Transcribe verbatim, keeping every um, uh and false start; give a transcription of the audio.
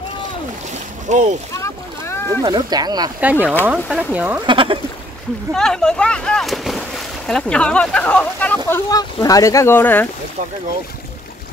Ô, đúng là nước cạn mà. Cá nhỏ, cá lóc nhỏ. Ê, mừng quá. Cá lóc nhỏ. Trời ơi, cá rô, cá lóc bự quá. Hồi được cá rô nữa hả? Được con cá rô.